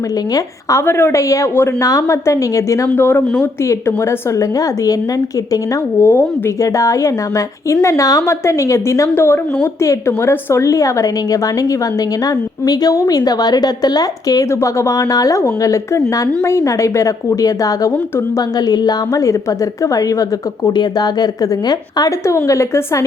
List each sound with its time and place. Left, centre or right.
0.9 s speech: left
1.8 s speech: left
2.9 s speech: left
4.4 s a woman's voice: left
6.0 s speech: left
6.6 s a woman's voice: left
20.7 s a woman's voice: left
22.4 s speech: left